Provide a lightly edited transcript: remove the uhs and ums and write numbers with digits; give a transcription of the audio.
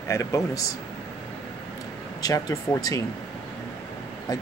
Added bonus. Chapter 14. I